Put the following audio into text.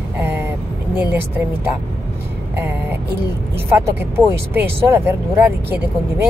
nelle estremità. Il fatto che poi spesso la verdura richiede condimenti.